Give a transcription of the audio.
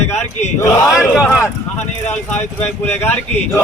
గారికి, మహనీయురాలు సావిత్రిబాయి పూలే గారికి.